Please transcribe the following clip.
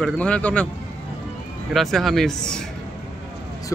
Perdimos en el torneo. Gracias a mis